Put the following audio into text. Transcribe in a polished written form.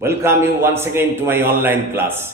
Welcome you once again to my online class.